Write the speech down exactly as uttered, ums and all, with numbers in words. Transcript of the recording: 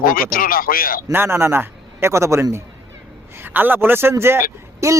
পবিত্র না হইয়া। না না না না, এ কথা বলেননি। আল্লাহ বলেছেন যে।